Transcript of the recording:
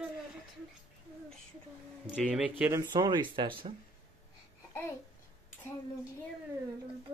Buraları temizliyorum, şuraları. Önce yemek yiyelim sonra istersen. Ey, temizleyemiyorum.